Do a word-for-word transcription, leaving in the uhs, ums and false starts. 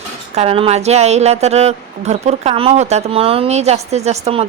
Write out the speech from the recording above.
कारण माझ्या आईला तर भरपूर कामं होतात, म्हणून मी जास्तीत जास्त मदत.